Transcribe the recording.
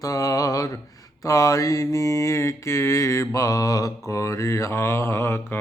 তার, তাই নিয়ে কে বা করে হাহাকার।